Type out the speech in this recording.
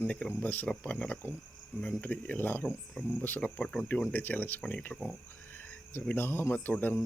இன்றைக்கி ரொம்ப சிறப்பாக நடக்கும். நன்றி. எல்லாரும் ரொம்ப சிறப்பாக 21 டே சேலஞ்ச் பண்ணிகிட்ருக்கோம். இதை விடாமல் தொடர்ந்து.